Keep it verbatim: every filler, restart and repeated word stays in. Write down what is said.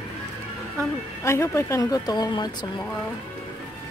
Um, I hope I can go to Walmart tomorrow.